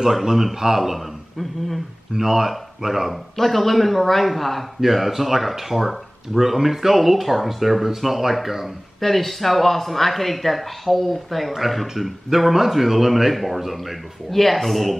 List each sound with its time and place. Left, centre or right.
0.0 s speech: centre
2.1 s speech: centre
3.3 s a man's voice: centre
9.0 s a man's voice: centre